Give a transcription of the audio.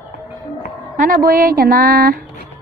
Mana buayanya? Nah.